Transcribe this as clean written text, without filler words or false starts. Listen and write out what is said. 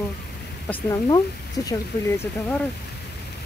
В основном сейчас были эти товары.